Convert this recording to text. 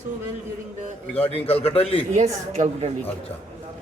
So well during the Regarding Calcutta League? Yes, Calcutta League. আচ্ছা।